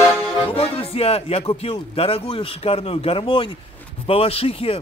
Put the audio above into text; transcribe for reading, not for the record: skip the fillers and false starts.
Ну вот, друзья, я купил дорогую шикарную гармонь в Балашихе.